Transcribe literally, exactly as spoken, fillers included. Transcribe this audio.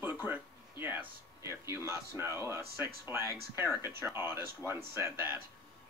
Butt crack. Yes, if you must know, a Six Flags caricature artist once said that.